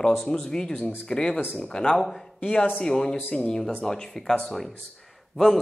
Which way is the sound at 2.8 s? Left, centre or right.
Centre.